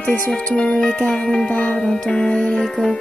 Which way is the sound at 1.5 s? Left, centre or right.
Left.